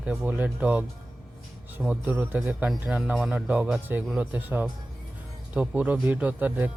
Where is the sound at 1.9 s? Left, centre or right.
Right.